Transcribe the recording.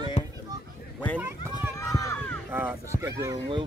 Where and when the schedule will.